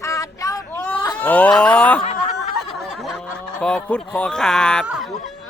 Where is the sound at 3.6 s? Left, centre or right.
Centre.